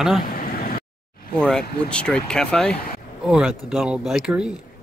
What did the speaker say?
Or at Wood Street Cafe, or at the Donald Bakery.